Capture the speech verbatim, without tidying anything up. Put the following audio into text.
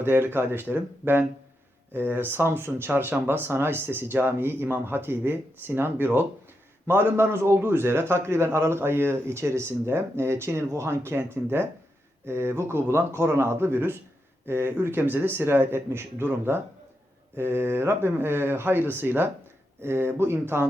Değerli kardeşlerim, ben e, Samsun Çarşamba Sanayi Sitesi Camii İmam Hatibi Sinan Birol. Malumlarınız olduğu üzere takriben Aralık ayı içerisinde e, Çin'in Wuhan kentinde e, vuku bulan korona adlı virüs e, ülkemize de sirayet etmiş durumda. E, Rabbim e, hayırlısıyla e, bu imtihan